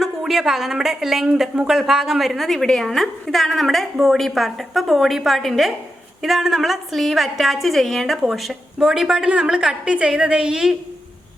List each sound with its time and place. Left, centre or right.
0.0 s a woman's voice: centre